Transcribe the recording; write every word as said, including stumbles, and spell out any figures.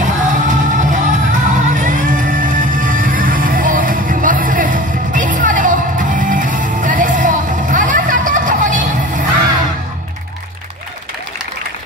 大きくまっすぐ、いつまでも、なでしこはあなたと共に。